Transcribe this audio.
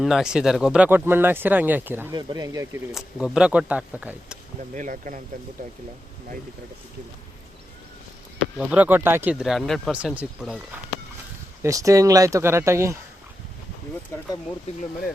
ಮಣ್ಣು ಹಾಕ್ಸಿದ್ದಾರೆ. ಗೊಬ್ಬರ ಕೊಟ್ಟು ಮಣ್ಣು ಹಾಕ್ಸಿರ, ಹಂಗೆ ಹಾಕಿರ? ಇಲ್ಲ, ಬರೀ ಹಂಗೆ ಹಾಕಿದ್ದೀವಿ. ಗೊಬ್ಬರ ಕೊಟ್ಟು ಹಾಕ್ಬೇಕಾಯ್ತು. ಇಲ್ಲ, ಮೇಲೆ ಹಾಕೋಣ ಅಂತ ಅಂದ್ಬಿಟ್ಟು ಹಾಕಿಲ್ಲ, ಮಾಹಿತಿ ಕರೆಕ್ಟಾಗಿ ಸಿಕ್ಕಿಲ್ಲ. ಗೊಬ್ಬರ ಕೊಟ್ಟು ಹಾಕಿದ್ರೆ 100% ಸಿಕ್ಬಿಡೋದು. ಎಷ್ಟು ತಿಂಗಳಾಯಿತು ಕರೆಕ್ಟಾಗಿ? ಇವತ್ತು ಕರೆಕ್ಟಾಗಿ 3 ತಿಂಗಳ ಮೇಲೆ.